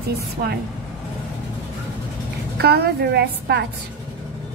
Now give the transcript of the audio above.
This one. Color the rest part.